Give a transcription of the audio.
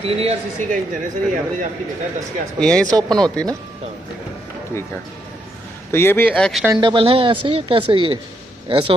3000 CC का engine है sir, ये एवरेज आपकी देता है 10 के आसपास। यहीं से ओपन होती है ना? हाँ। ठीक है। तो ये भी एक्सटेंडेबल है ऐसे या कैसे? ये ऐसे।